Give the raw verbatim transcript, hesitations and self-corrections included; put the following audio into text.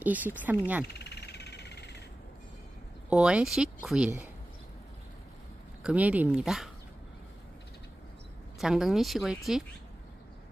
이십삼 년 오월 십구일 금요일입니다. 장덕리 시골집.